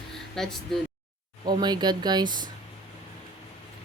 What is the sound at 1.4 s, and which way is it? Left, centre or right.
Speech, centre.